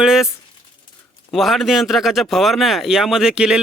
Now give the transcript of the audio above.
वेळेस वाढ नियंत्रकाच्या फवारण्या यामध्ये केलेल्या.